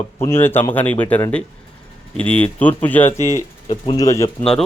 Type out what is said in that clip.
పుంజునైతే అమ్మకానికి పెట్టారండి. ఇది తూర్పు జాతి పుంజుగా చెప్తున్నారు.